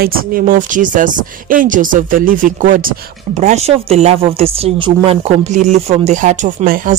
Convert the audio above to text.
Mighty name of Jesus, angels of the living God, brush off the love of the strange woman completely from the heart of my husband.